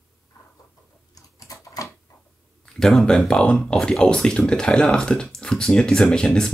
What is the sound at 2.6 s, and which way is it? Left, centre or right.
Speech, centre.